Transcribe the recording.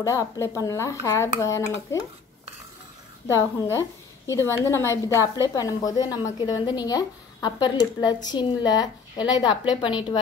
கூட அப்ளை பண்ணலாம். ஹேர் நமக்கு இதாகுங்க. இது வந்து நம்ம இதை அப்ளை பண்ணும்போது நமக்கு இதை வந்து நீங்கள் அப்பர் லிப்பில், சின்னில் எல்லாம் இதை அப்ளை பண்ணிட்டு.